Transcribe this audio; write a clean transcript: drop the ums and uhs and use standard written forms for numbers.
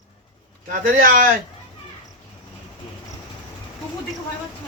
তাড়াতাড়ি আয়। কুকুর দেখে ভয় পাচ্ছে।